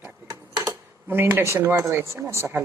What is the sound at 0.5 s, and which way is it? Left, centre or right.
Dishes, right.